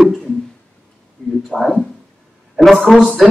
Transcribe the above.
In real time. And of course, then